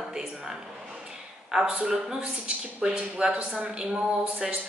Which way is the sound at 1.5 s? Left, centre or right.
Centre.